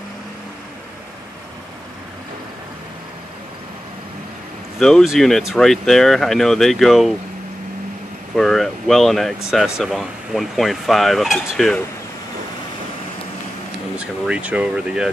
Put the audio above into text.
Those units right there, I know they go for well in excess of 1.5 up to 2. I'm just going to reach over the edge.